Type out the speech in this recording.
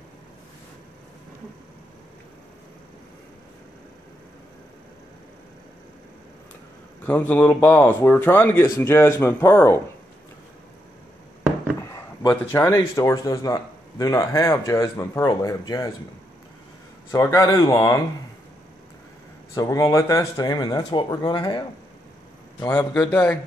Comes in little balls. We were trying to get some jasmine pearl, but the Chinese stores do not have jasmine pearl. They have jasmine. So I got oolong. So we're going to let that steam, and that's what we're going to have. Y'all have a good day.